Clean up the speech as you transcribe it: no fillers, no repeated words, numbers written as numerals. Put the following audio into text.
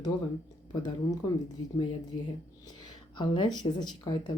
Чудовим подарунком від відьми Ядвіги. Але ще зачекайте.